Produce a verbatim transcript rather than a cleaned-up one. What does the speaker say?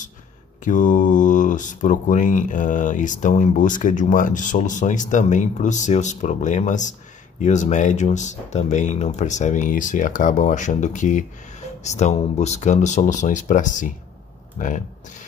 Que os procurem, uh, estão em busca de, uma, de soluções também para os seus problemas, e os médiuns também não percebem isso e acabam achando que estão buscando soluções para si, né?